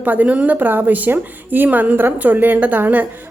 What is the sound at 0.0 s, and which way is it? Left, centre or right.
A woman's voice, right.